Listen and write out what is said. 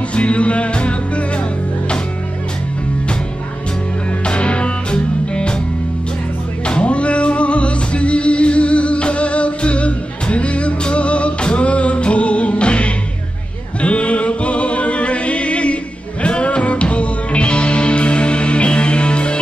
See you laughing. Only wanna see you laughing in the purple rain, purple rain, purple rain.